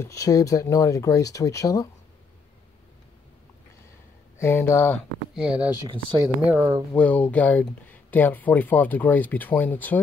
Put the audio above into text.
The tubes at 90 degrees to each other. And yeah, as you can see, the mirror will go down at 45 degrees between the two.